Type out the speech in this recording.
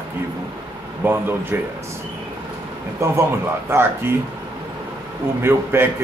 Arquivo bundle.js. Então vamos lá, tá aqui o meu package.